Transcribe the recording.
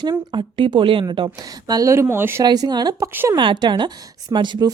അടിപൊളിയാണ് കേട്ടോ. നല്ലൊരു മോയ്സ്ചറൈസിങ് ആണ്, പക്ഷെ മാറ്റാണ്. Smudge proof.